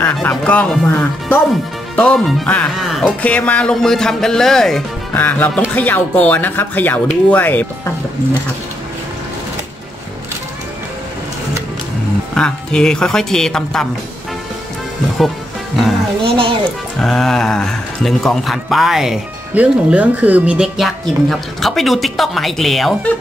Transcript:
สามกล้อง มาต้ม ต้ม โอเคมาลงมือทำกันเลย เราต้องเขย่าก่อนนะครับเขย่าด้วย ตัดแบบนี้นะครับ เทค่อยๆเทต่ำๆเดี๋ยวหก แน่ๆเลย หนึ่งกล่องผ่านไป เรื่องของเรื่องคือมีเด็กยากกินครับ เขาไปดู TikTok มาอีกแล้ว